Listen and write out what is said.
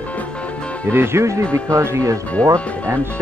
It is usually because he is warped and